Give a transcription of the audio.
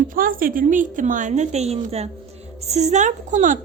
İnfaz edilme ihtimaline değindi. Sizler bu konu